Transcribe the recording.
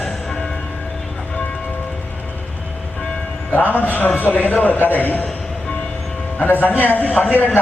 ராமகிருஷ்ணர் சொல்லுகின்ற ஒரு கதை. அந்த சன்னியாசி 12